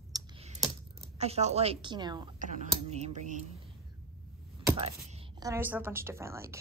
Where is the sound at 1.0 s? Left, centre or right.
Right.